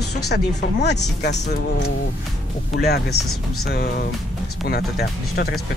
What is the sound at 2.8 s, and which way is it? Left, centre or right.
Speech, left.